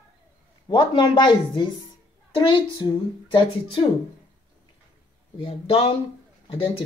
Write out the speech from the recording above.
What number is this? 3 2 32. We have done identifying.